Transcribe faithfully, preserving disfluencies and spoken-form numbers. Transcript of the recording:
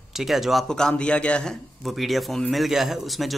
ठीक है, जो आपको काम दिया गया है वो P D F form में मिल गया है, उसमें जो।